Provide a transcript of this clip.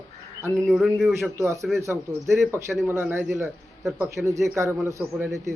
आणि निवडून बी येऊ शकतो असं मी सांगतो. जरी पक्षाने मला नाही दिलं तर पक्षाने जे कार्य मला सोपवलेले ते.